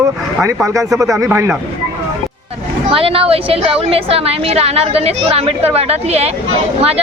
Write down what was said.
आणि पालकांसोबत आम्ही भांडणार. माझे नाव वैशाली राहुल मेश्राम आहे. मी राहणार गणेशपूर आंबेडकर वाडातली आहे. माझ्या.